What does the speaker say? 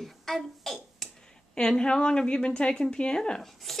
I'm 8. And how long have you been taking piano?